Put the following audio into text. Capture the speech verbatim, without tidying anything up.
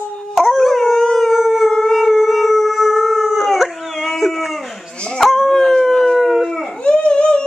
(no speech)